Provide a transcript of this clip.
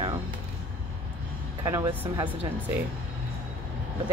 Kind of with some hesitancy. But